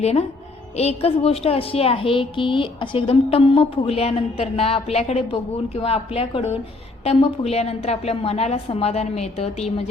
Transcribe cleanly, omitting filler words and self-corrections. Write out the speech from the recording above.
ना. एकच गोष्ट अशी आहे की असे एकदम टम्म फुगल्यानंतर ना आपल्याकडे बघून किंवा आपल्याकडून टम्म फुगल्यानंतर आपल्या मनाला समाधान मिळतं, ती म्हणजे.